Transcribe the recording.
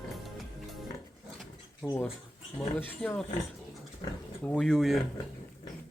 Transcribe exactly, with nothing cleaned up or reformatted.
От, малишня тут воює.